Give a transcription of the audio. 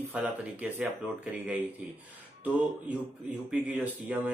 फला तरीके से अपलोड करी गई थी। तो यूपी की जो सीएम है।